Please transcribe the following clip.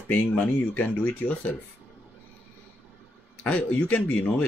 Paying money, you can do it yourself. You can be innovative.